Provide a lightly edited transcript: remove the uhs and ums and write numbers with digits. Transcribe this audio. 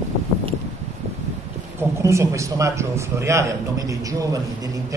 Concluso questo omaggio floreale al nome dei giovani e dell'intero